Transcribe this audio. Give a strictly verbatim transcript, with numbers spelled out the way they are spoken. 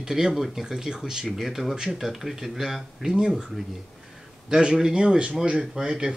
Требует никаких усилий. Это вообще-то открытие для ленивых людей. Даже ленивый сможет по этой